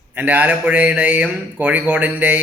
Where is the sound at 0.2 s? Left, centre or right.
Right.